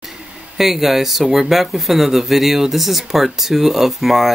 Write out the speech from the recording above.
Hey guys, so we're back with another video. This is part 2 of my